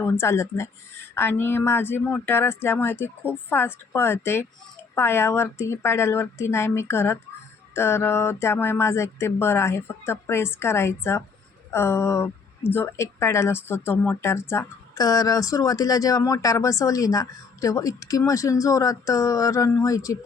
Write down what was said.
ठेवून चालत नाही. आणि माझी मोटार असल्यामुळे ती खूप फास्ट पळते. पायावरती पॅडलवरती नाही मी करत, तर त्यामुळे माझं एक ते बरं आहे. फक्त प्रेस करायचं जो एक पॅडल असतो तो मोटारचा. तर सुरुवातीला जेव्हा मोटार बसवली ना, तेव्हा इतकी मशीन जोरात रन व्हायची.